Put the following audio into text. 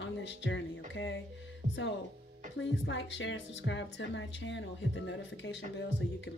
On this journey, okay? So please like, share, and subscribe to my channel. Hit the notification bell so you can